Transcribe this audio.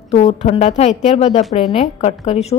તો ઠંડા થાય ત્યારબાદ આપણે એને કટ કરીશું.